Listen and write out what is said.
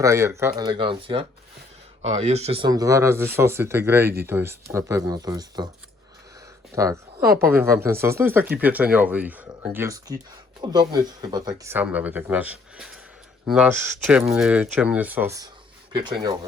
Frajerka, elegancja. A, jeszcze są dwa razy sosy te Grady, to jest na pewno, to jest to. Tak, no powiem wam ten sos, to jest taki pieczeniowy ich, angielski. Podobny, chyba taki sam nawet jak nasz ciemny, ciemny sos pieczeniowy.